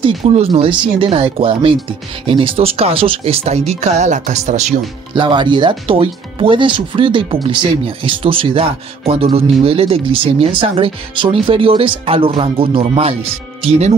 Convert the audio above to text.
Testículos no descienden adecuadamente. En estos casos está indicada la castración. La variedad Toy puede sufrir de hipoglicemia. Esto se da cuando los niveles de glicemia en sangre son inferiores a los rangos normales. Tienen